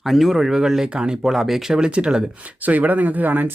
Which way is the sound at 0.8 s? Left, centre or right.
Right.